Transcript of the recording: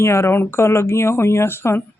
رونقاں لگیاں ہوئیاں سن۔